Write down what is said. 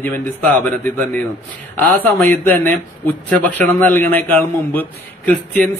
സ്ഥാപനത്തിൽ തന്നെയായിരുന്നു. ആ സമയത്ത് തന്നെ ഉച്ചഭക്ഷണം നൽകണേക്കാൾ മുമ്പ് ക്രിസ്ത്യൻ